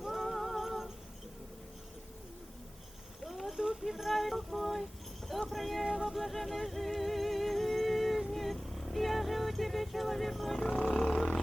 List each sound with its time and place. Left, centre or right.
0.0 s music: centre
3.2 s a sound: centre
5.3 s speech: centre
6.1 s music: centre